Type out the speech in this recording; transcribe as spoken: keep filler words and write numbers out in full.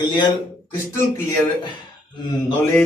Clear, crystal clear knowledge.